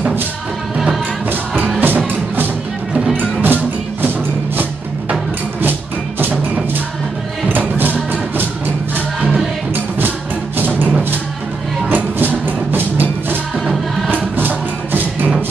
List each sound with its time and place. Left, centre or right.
1.8 s music: right
5.6 s music: right
7.4 s music: right
11.9 s music: right